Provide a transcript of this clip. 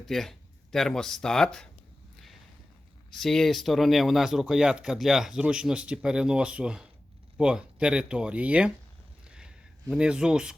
Термостат. З цієї сторони у нас рукоятка для зручності переносу по території. Внизу.